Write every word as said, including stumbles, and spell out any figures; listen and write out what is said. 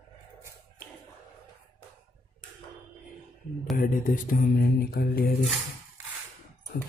Head है दोस्तों, हमने निकाल लिया दोस्तों।